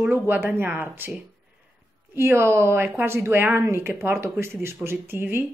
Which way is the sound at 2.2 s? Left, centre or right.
Right.